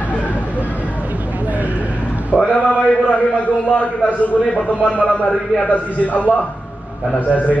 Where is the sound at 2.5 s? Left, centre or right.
Left.